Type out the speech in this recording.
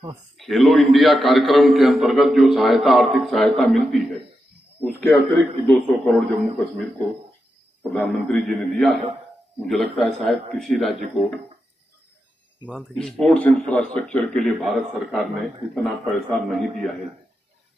खेलो India कार्यक्रम के अंतर्गत जो सहायता, आर्थिक सहायता मिलती है, उसके अतिरिक्त 200 करोड़ जम्मू कश्मीर को प्रधानमंत्री जी ने दिया है। मुझे लगता है शायद किसी राज्य को स्पोर्ट्स इंफ्रास्ट्रक्चर के लिए भारत सरकार ने इतना पैसा नहीं दिया है।